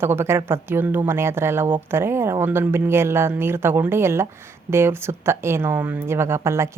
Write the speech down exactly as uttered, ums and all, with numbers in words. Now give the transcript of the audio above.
ತಗೋಬೇಕಾದ್ರೆ ಪ್ರತಿಯೊಂದು ಮನೆ ಹತ್ರ ಎಲ್ಲ ಹೋಗ್ತಾರೆ. ಒಂದೊಂದು ಬಿಂದಿಗೆ ಎಲ್ಲ ನೀರು ತಗೊಂಡು ಎಲ್ಲ ದೇವ್ರ ಸುತ್ತ ಏನು ಇವಾಗ ಪಲ್ಲಕ್ಕಿ.